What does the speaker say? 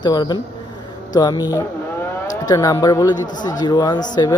পারবেন। তো আমি একটা নাম্বার বলে দিতেছি, 017।